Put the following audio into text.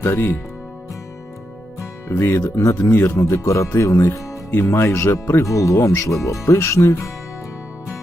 Від надмірно декоративних і майже приголомшливо пишних.